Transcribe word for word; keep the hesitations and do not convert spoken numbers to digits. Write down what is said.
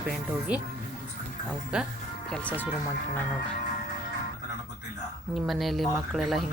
Paint ಹೋಗಿ ಅವಕ್ಕೆ ಕೆಲಸ ಶುರು ಮಾಡ್ತೀನಿ ನಾನು ನೋಡ್ರಿ. ನಿಮ್ಮ ಮನೆಯಲ್ಲಿ ಮಕ್ಕಳೆಲ್ಲ ಹಿಂಗೆ.